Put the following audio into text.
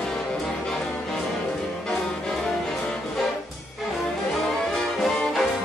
(no speech)